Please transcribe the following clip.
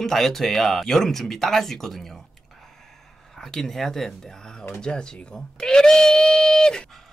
다이어트 해야 여름 준비 딱 할 수 있거든요. 하긴 해야 되는데, 아, 언제 하지 이거?